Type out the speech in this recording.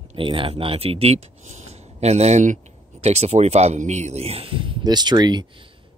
8.5, 9 feet deep, and then takes the 45 immediately. This tree